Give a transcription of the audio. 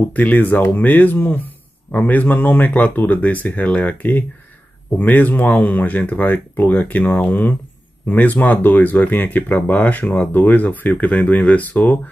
Utilizar a mesma nomenclatura desse relé aqui. O mesmo A1 a gente vai plugar aqui no A1. O mesmo A2 vai vir aqui para baixo no A2, é o fio que vem do inversor.